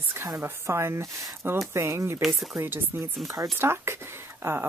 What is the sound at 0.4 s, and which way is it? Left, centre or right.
Speech, right.